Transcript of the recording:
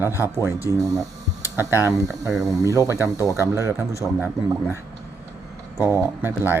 แล้วลาป่วยจริงๆแบบอาการผมมีโรคประจำตัวกำเริบท่านผู้ชมนะนะ ก็ไม่เป็นไร